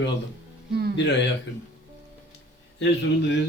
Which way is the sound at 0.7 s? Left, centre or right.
Right.